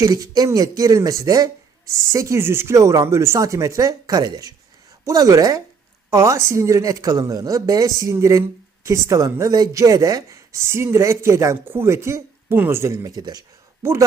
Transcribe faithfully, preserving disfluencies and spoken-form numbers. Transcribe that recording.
Çelik emniyet gerilmesi de sekiz yüz kilogram bölü santimetre karedir. Buna göre A silindirin et kalınlığını, B silindirin kesit alanını ve C de silindire etki eden kuvveti bulunuz denilmektedir. Burada